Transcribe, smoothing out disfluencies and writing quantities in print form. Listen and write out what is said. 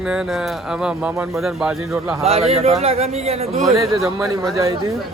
ને આમાં મામાને બધાને બાજરીના રોટલા હારા લાગ્યા હતા. રોટલા ગમી ગયા ને. મને જે જમવાની મજા આવી હતી.